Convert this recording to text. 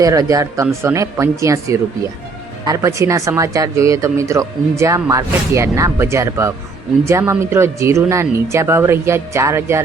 13,385 રૂપિયા. ત્યાર પછીના સમાચાર જોઈએ તો મિત્રો, ઊંઝા માર્કેટ યાર્ડના બજાર ભાવ. ઊંઝામાં મિત્રો, જીરુના નીચા ભાવ રહ્યા 4000.